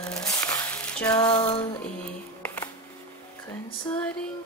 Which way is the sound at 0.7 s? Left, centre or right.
Centre.